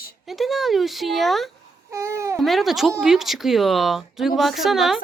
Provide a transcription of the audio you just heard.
Neden ağlıyorsun ya? Kamera da çok büyük çıkıyor. Duygu baksana.